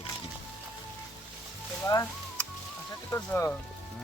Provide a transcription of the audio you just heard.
বাবা, আচ্ছা, কি করছো?